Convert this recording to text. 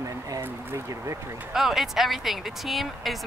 And lead you to victory. Oh, it's everything. The team is